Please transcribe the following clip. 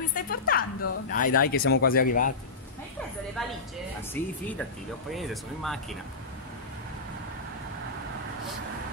Mi stai portando? Dai, dai, che siamo quasi arrivati. Ma hai preso le valigie? Ah sì, fidati, le ho prese, sono in macchina.